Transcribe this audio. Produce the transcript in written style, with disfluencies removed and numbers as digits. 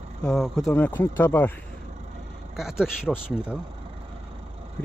그 다음에 콩다발 가득 실었습니다.